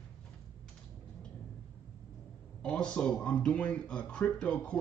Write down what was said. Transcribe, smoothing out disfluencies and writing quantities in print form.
Also, I'm doing a crypto course.